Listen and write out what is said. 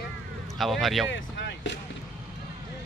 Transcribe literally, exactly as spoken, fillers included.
हाबाफारियाव।